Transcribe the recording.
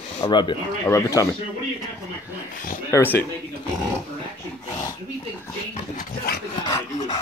I'll rub you. I'll rub your tummy. Have a seat.